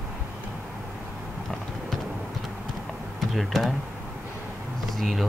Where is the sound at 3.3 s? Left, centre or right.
Centre.